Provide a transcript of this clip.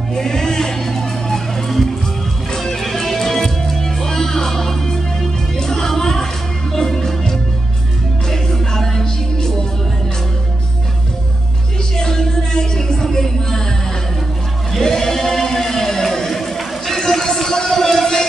耶！哇，你们好吗？这场打得很辛苦哦，大家。谢谢伦敦的爱情送给你们。耶！这首歌送给我们。